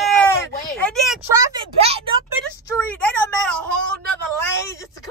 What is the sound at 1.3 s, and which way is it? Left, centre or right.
Speech, centre.